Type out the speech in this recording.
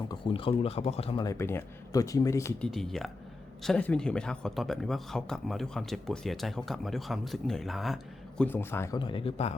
กับคุณเขารู้แล้วครับว่าเขาทำอะไรไปเนี่ย โดยที่ไม่ได้คิดดีๆอ่ะฉันอัศวินถือไม้เท้าขอตอบแบบนี้ว่าเขากลับมาด้วยความเจ็บปวดเสียใจเขากลับมาด้วยความรู้สึกเหนื่อยล้า คุณสงสารเขาหน่อยได้หรือเปล่า